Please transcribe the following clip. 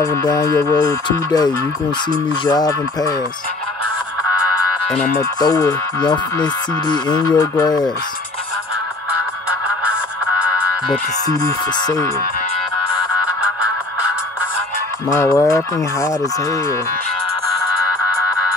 Down your road today, you gon' see me driving past. And I'ma throw a Young CD in your grass. But the CD for sale. My rapping hot as hell.